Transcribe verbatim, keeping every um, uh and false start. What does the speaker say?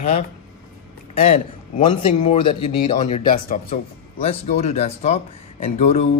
Have. And one thing more that you need on your desktop. So let's go to desktop and go to